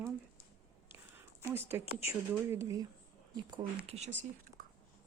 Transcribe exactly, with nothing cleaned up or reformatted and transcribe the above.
Ось такі чудові дві іконки. Зараз я їх так.